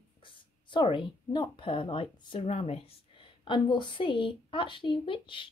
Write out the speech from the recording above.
Sorry, not perlite, Seramis. And we'll see actually which